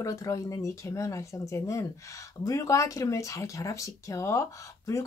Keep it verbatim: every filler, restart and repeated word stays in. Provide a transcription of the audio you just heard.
들어있는 이 계면활성제는 물과 기름을 잘 결합시켜 물